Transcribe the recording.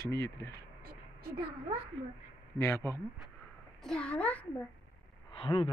Yediler. Gidelim mı? Ne yapak mı? Gidelim mı? Hani?